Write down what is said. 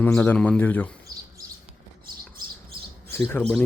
હનુમાન દાદાનું મંદિર જો શિખર બની.